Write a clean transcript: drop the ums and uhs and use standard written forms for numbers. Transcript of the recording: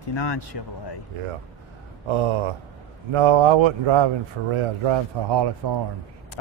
59 Chevrolet. Yeah. No, I wasn't driving for Ray. I was driving for Holly Farms.